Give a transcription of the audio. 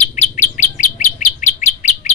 (no speech)